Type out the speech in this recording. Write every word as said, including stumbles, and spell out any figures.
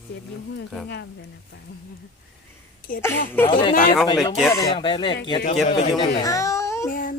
เจ็ดอยู่มือคืองามเลยนะปัง เกตเนาะ เอาเลขเจ็ดไปอยู่มือได้ยังไงเลขเจ็ด เจ็ดไปอยู่มือ แม่น